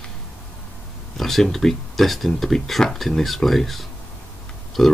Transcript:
I seem to be destined to be trapped in this place for the